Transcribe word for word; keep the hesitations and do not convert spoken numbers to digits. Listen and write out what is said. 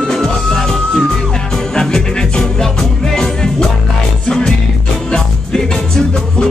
One life to live now, I'm living it to the fullest. One life to live now, live it to the fullest.